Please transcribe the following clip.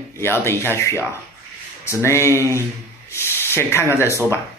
也要等一下去啊，只能先看看再说吧。